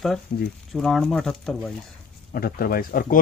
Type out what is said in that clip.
जी 94 78 22 78 22। और।